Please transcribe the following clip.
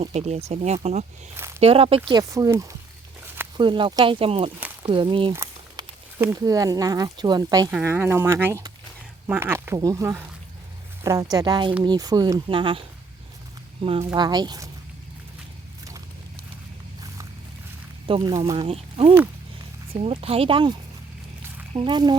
ไอเดีย Channel เนาะเดี๋ยวเราไปเก็บฟืน ฟืนเราใกล้จะหมด เผื่อมี เพื่อนๆนะคะชวนไปหาหน่อไม้ มาอัดถุงเนาะ เราจะได้มีฟืนนะคะ มาไว้ ต้มหน่อไม้อู้ เสียงรถไถดัง ทางด้านโน้น